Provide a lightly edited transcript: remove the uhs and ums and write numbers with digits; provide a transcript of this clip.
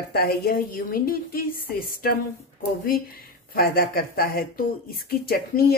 करता है। यह इम्यूनिटी सिस्टम को भी फायदा करता है। तो इसकी चटनी।